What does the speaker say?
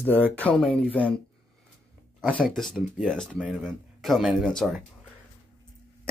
The co-main event. I think this is the, yeah, it's the main event. Co-main event, sorry.